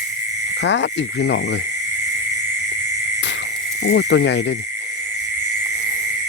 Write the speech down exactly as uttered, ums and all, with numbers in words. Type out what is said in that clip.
ขาดอีกพี่น้องเลย โอ้ยตัวใหญ่เลยนี่